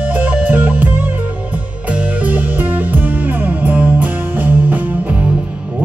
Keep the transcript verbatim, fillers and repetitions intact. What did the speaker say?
(no speech)